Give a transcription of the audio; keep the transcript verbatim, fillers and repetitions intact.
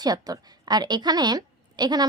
ছিয়াত্তর। আর এখানে এখানে।